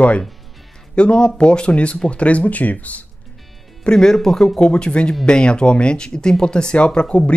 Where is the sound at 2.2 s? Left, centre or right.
Left.